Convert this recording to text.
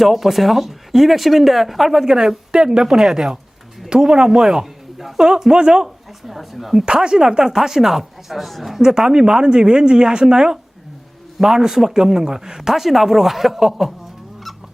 보세요. 210인데 알파 계산에 백 몇 번 해야 돼요? 두 번 하면 뭐예요? 어? 뭐죠? 다시 납. 따라서 다시 납. 이제 담이 많은지 왠지 이해하셨나요? 많을 수밖에 없는 거예요. 다시 납으로 가요.